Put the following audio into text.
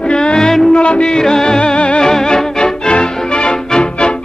Que no la tire.